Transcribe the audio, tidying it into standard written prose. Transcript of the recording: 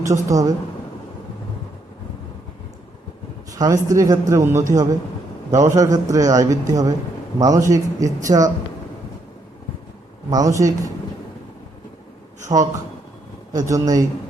উচ্চস্থ হবে। স্বামী স্ত্রীর ক্ষেত্রে উন্নতি হবে, ব্যবসার ক্ষেত্রে আয় বৃদ্ধি হবে। মানসিক ইচ্ছা, মানসিক শখ এর জন্যেই।